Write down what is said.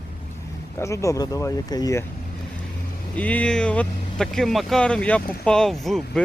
Кажу, добре, давай, яке є. І от таким макаром я попав в